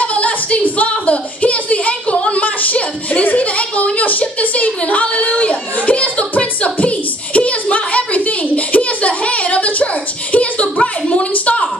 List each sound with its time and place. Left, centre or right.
0.0 s singing: left
0.7 s speech: left
5.8 s a sound: left